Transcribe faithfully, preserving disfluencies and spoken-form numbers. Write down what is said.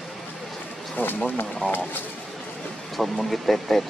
ថតមុនមិនល្អថតមុនវាតេតេ។